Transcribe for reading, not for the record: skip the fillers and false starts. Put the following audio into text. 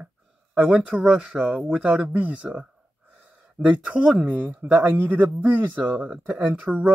I went to Russia without a visa. They told me that I needed a visa to enter Russia.